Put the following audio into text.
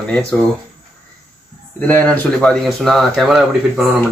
So இதில் என்னென்னு சொல்லி பார்த்தீங்கன்னு சொன்னால் கேமரா எப்படி ஃபிட் பண்ணணும்.